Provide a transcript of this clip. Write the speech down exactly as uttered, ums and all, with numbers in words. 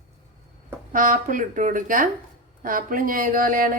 Apple ഇട്ട് കൊടുക്കാം. Apple ഞാൻ ഇതുപോലെയാണ്.